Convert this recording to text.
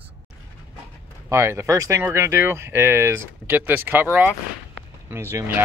All right, the first thing we're gonna do is get this cover off. Let me zoom you